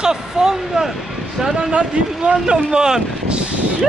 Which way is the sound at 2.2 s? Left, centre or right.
Right.